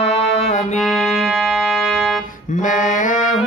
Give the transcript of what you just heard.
मैं।